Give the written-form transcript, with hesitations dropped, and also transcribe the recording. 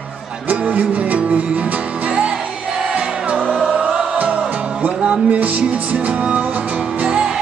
I know you hate me. Well, I miss you too.